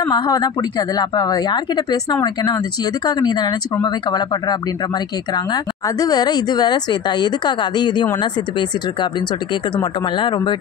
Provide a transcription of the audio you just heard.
மகாவை தான் பிடிக்காதுல்ல, அப்போ அவ யார்கிட்ட பேசினா உனக்கு என்ன வந்துச்சு, எதுக்காக நீ இதை நினைச்சு ரொம்பவே கவலைப்படுற அப்படின்ற மாதிரி கேட்குறாங்க. அது வேற இது வேற ஸ்வேதா, எதுக்காக அதையும் இதையும் ஒன்றா சேர்த்து பேசிட்டு இருக்க அப்படின்னு சொல்லிட்டு கேட்கறது மட்டுமல்ல, ரொம்பவே.